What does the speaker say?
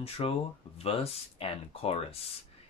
Intro, verse, and chorus.